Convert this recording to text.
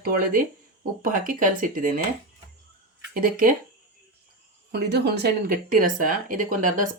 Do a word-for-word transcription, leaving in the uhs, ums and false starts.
ತೊಳೆದು ಉಪ್ಪು ಹಾಕಿ ಕಲಸಿಟ್ಟಿದ್ದೇನೆ. ಇದಕ್ಕೆ ಇದು ಹುಣಸೆಹಣ್ಣಿನ ಗಟ್ಟಿ ರಸ. ಇದಕ್ಕೊಂದು ಅರ್ಧ.